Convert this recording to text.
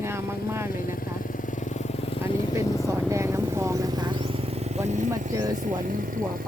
งามมาก ๆ เลยนะคะ อันนี้เป็นสอนแดงน้ำพองนะคะ วันนี้มาเจอสวนถั่ว